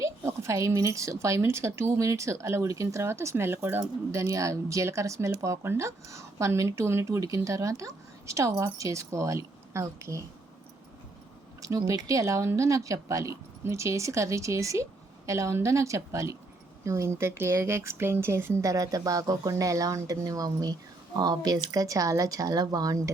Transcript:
ఒక 5 minutes, 5 minutes, 2 minutes అలా ఉడికిన తర్వాత స్మెల్ కూడా, ధనియా జీలకర్ర స్మెల్ పోకుండా 1 మినిట్, 2 మినిట్ ఉడికిన తర్వాత స్టవ్ ఆఫ్ చేసుకోవాలి. ఓకే. నువ్వు పెట్టి ఎలా ఉందో నాకు చెప్పాలి. నువ్వు చేసి, కర్రీ చేసి ఎలా ఉందో నాకు చెప్పాలి. నువ్వు ఇంత క్లియర్గా ఎక్స్ప్లెయిన్ చేసిన తర్వాత బాగోకుండా ఎలా ఉంటుంది మమ్మీ? ఆబ్వియస్గా చాలా చాలా బాగుంటుంది.